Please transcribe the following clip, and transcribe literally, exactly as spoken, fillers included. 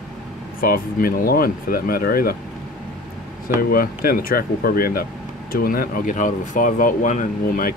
five of them in a line for that matter either. So uh, down the track we'll probably end up doing that. I'll get hold of a five volt one and we'll make